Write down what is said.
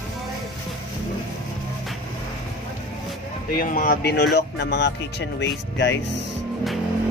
Ito yung mga binulok na mga kitchen waste, guys.